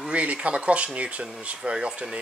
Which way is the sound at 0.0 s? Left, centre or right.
Right.